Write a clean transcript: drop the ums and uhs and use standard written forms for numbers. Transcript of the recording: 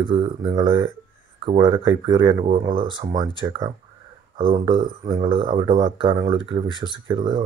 ഇത് നിങ്ങളെ വളരെ കയ്പേറിയ അനുഭവങ്ങൾ സമ്മാനിച്ചേക്കാം. അതുകൊണ്ട് നിങ്ങൾ അവരുടെ വാഗ്ദാനങ്ങൾ ഒരിക്കലും വിശ്വസിക്കരുത്.